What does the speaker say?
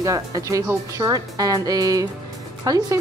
We got a J-Hope shirt and a, how do you say